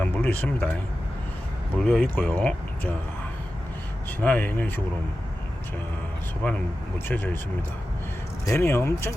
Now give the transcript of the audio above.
물려 있습니다. 물려 있고요. 자, 신화에 이런 식으로 자, 서반에 묻혀져 있습니다. 밴이 엄청.